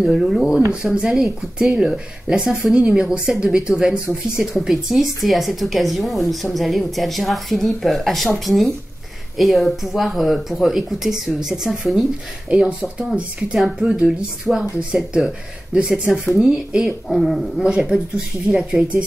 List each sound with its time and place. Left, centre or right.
0.0 s speech: centre
12.4 s speech: centre
15.9 s speech: centre